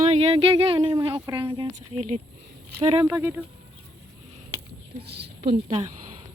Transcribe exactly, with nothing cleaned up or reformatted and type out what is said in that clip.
Ay, ya, ya, ya, ano yung mga okra nga dyan sa kilid. Parang pag ito. Tapos punta.